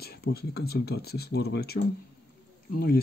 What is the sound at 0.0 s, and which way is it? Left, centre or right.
Speech, left.